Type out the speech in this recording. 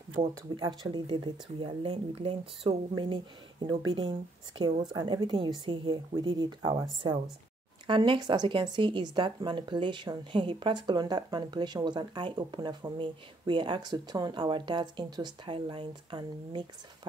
But we actually did it. We learned so many, beading skills, and everything you see here, we did it ourselves. And next, as you can see, is dart manipulation. Practical on dart manipulation was an eye-opener for me. We are asked to turn our darts into style lines and mix.